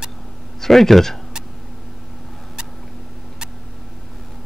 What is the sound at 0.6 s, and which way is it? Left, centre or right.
Speech, centre.